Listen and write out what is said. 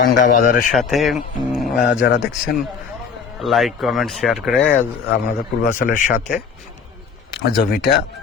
বাজারের সাথে যারা দেখছেন like comment share করে আমাদের পূর্বাচলের সাথে জমিটা।